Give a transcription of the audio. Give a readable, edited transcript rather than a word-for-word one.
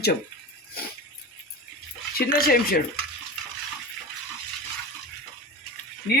కొంచెం చిన్న చెంచాడు.